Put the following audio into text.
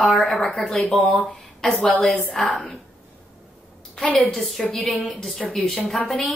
Are a record label as well as kind of distribution company.